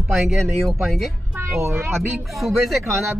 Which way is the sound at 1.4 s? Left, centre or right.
Right.